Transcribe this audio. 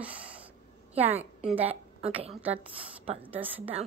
Yeah, and that, okay, let's put this down.